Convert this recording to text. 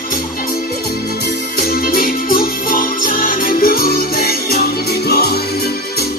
Mi tuffo già nel blu degli occhi tuoi.